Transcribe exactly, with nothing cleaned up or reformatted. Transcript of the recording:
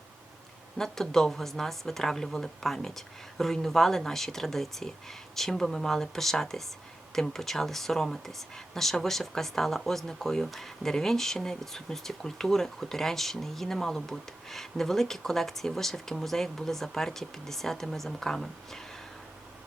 Надто довго з нас витравлювали пам'ять, руйнували наші традиції. Чим би ми мали пишатись, тим почали соромитись. Наша вишивка стала ознакою деревенщини, відсутності культури, хуторянщини, її не мало бути. Невеликі колекції вишивки в музеях були заперті під десятими замками.